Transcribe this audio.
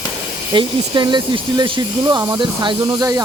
এই স্টেনলেস স্টিলের শিটগুলো আমাদের সাইজ অনুযায়ী।